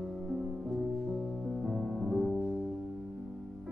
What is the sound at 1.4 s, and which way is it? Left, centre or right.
Music, centre.